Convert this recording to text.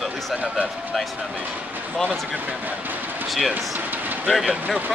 At least I have that nice foundation. Mama's a good fan to have. She is. Very good. No.